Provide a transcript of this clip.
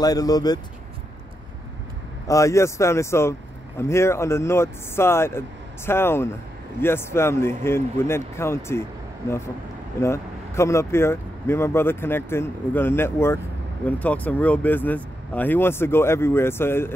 Light a little bit. Yes, family, so I'm here on the north side of town. Yes, family, here in Gwinnett County. You know, coming up here, me and my brother connecting. We're gonna network. We're gonna talk some real business. He wants to go everywhere, so.